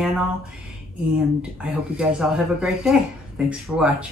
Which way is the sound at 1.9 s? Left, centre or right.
Centre.